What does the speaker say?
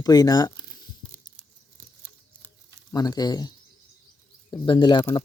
పోయినా మనకి ఇబ్బంది లేకుండా.